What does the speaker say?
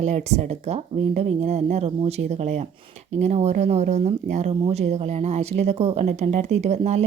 Colours എടുക്കുക, വീണ്ടും ഇങ്ങനെ തന്നെ റിമൂവ് ചെയ്ത് കളയാം. ഇങ്ങനെ ഓരോന്നോരോന്നും ഞാൻ റിമൂവ് ചെയ്ത് കളയാണ്. ആക്ച്വലി ഇതൊക്കെ 2024.